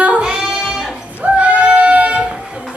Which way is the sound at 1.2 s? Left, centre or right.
Right.